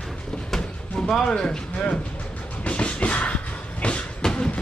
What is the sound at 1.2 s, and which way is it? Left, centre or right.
Vehicle, centre.